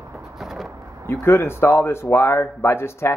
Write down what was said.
You could install this wire by just tapping.